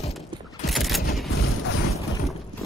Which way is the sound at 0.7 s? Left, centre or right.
Centre.